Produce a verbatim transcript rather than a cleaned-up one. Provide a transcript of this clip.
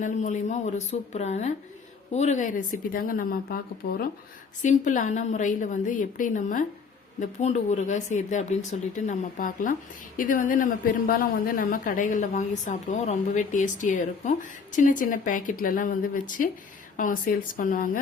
Channel மூலிமா ஒரு சூப்பரான ஊறுகாய் ரெசிபி தாங்க நம்ம பார்க்க போகிறோம். சிம்பிளான முறையில் வந்து எப்படி நம்ம இந்த பூண்டு ஊறுகாய் செய்யுது அப்படின்னு சொல்லிட்டு நம்ம பார்க்கலாம். இது வந்து நம்ம பெரும்பாலும் வந்து நம்ம கடைகளில் வாங்கி சாப்பிடுவோம். ரொம்பவே டேஸ்டியாக இருக்கும். சின்ன சின்ன பேக்கெட்லலாம் வந்து வச்சு அவங்க சேல்ஸ் பண்ணுவாங்க.